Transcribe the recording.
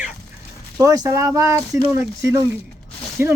Hoy, salamat. Sino